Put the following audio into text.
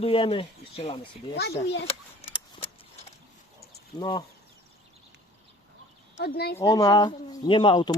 Ładujemy i strzelamy sobie jeszcze. Ładuję. No, Od najstarszego do ona nie ma automatu.